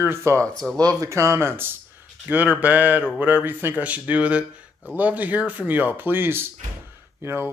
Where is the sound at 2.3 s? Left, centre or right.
Right.